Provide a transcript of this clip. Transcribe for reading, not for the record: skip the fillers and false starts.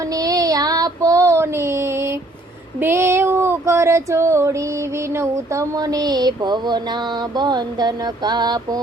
મને આપો ને. બેઉ કર જોડી વિનવું તમને, ભવના બંધન કાપો.